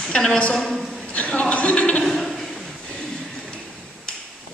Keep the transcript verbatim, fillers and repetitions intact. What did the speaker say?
Kan det vara så? Ja.